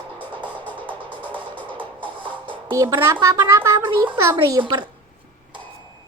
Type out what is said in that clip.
ปีปราปาปราปาปรีปาปรีป